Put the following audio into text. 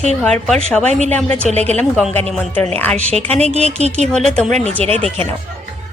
হওয়ার পর সবাই মিলে আমরা চলে গেলাম গঙ্গা নিমন্ত্রণে। আর সেখানে গিয়ে কি কি হলো তোমরা নিজেরাই দেখে নাও।